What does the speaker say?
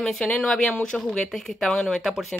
Mencioné, no había muchos juguetes que estaban al 90%